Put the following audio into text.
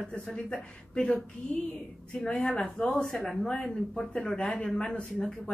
Solita, pero ¿qué? Si no es a las 12, a las 9, no importa el horario, hermano, sino que